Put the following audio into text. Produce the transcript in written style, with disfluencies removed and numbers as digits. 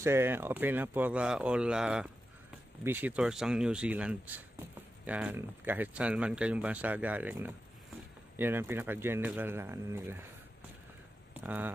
Kasi open na for all visitors ang New Zealand. Yan, kahit saan man kayong bansa galing, no. Yan ang pinaka-general na ano nila.